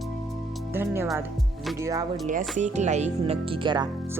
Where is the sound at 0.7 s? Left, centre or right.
Centre.